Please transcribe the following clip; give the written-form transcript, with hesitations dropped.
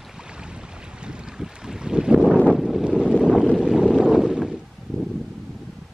(no speech)